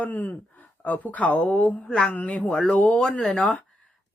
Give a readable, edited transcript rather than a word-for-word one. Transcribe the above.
นภูเขาลังในหัวโล้นเลยเนาะ